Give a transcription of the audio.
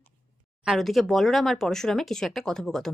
আর ওদিকে বলরাম আর পরশুরামের কিছু একটা কথোপকথন।